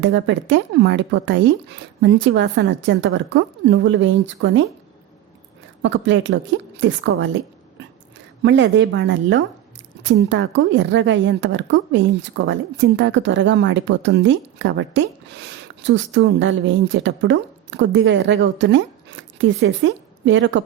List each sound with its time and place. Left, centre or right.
0.0 s a woman's voice: right
5.8 s a woman's voice: right